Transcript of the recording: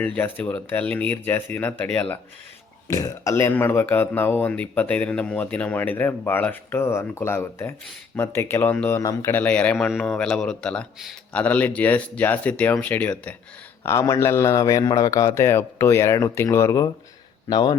ಜಾಸ್ತಿ ಬರುತ್ತೆ, ಅಲ್ಲಿ ನೀರು ಜಾಸ್ತಿ ದಿನ ತಡೆಯಲ್ಲ. ಅಲ್ಲೇನು ಮಾಡ್ಬೇಕಾಗತ್ತೆ, ನಾವು ಒಂದು 25ರಿಂದ 30 ದಿನ ಮಾಡಿದರೆ ಭಾಳಷ್ಟು ಅನುಕೂಲ ಆಗುತ್ತೆ. ಮತ್ತು ಕೆಲವೊಂದು ನಮ್ಮ ಕಡೆಯೆಲ್ಲ ಎರೆಮಣ್ಣು ಅವೆಲ್ಲ ಬರುತ್ತಲ್ಲ, ಅದರಲ್ಲಿ ಜಾಸ್ತಿ ತೇವಾಂಶ ಹಿಡಿಯುತ್ತೆ. ಆ ಮಣ್ಣಲ್ಲಿ ನಾವು ಏನು ಮಾಡಬೇಕಾಗತ್ತೆ, ಅಪ್ ಟು 2 ತಿಂಗಳವರೆಗೂ ನಾವು.